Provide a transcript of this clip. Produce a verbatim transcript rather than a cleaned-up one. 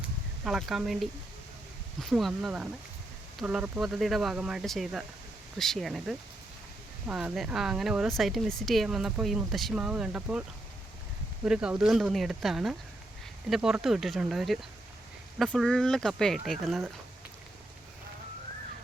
അളക്കാൻ വേണ്ടി വന്നതാണ്. തൊഴിലുറപ്പ് പദ്ധതിയുടെ ഭാഗമായിട്ട് ചെയ്ത കൃഷിയാണിത്. അത് അങ്ങനെ ഓരോ സൈറ്റും വിസിറ്റ് ചെയ്യാൻ വന്നപ്പോൾ ഈ മുത്തശ്ശിമാവ് കണ്ടപ്പോൾ ഒരു കൗതുകം തോന്നി എടുത്താണ്. ഇതിന്റെ പുറത്ത് വിട്ടിട്ടുണ്ട് അവർ. ഇവിടെ ഫുള്ള് കപ്പയാണ് ഇട്ടേക്കുന്നത്.